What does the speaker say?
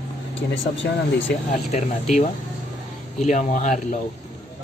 Aquí en esta opción donde dice alternativa y le vamos a dar load.